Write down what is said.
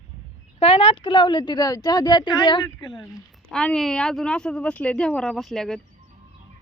काय नाटक लावलं तिला? चहा द्या ते द्या. आणि अजून असंच बसले देवारा बसल्यागत.